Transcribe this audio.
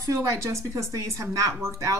Feel like just because things have not worked out